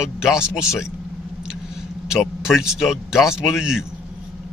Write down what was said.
Gospel's sake, to preach the gospel to you.